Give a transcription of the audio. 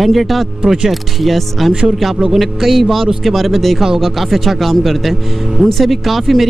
Vendetta project, yes I am sure कि आप लोगों ने कई बार उसके बारे में देखा होगा, काफ़ी अच्छा काम करते हैं। उनसे भी काफ़ी मेरी